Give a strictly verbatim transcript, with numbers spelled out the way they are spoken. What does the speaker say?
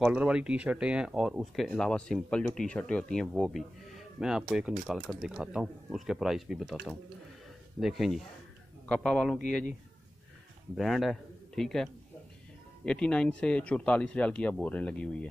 Collar वाली T शर्टें हैं और उसके अलावा सिंपल जो टी शर्टें होती हैं वो भी मैं आपको एक निकाल कर दिखाता हूँ, उसके प्राइस भी बताता हूँ। देखें जी, कपा वालों की है जी, ब्रांड है, ठीक है। नवासी से चौतालीस रियाल की आप बोल रहे लगी हुई है।